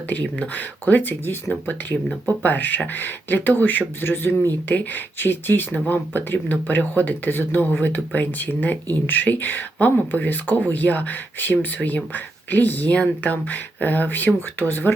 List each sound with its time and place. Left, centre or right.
0.1 s speech: left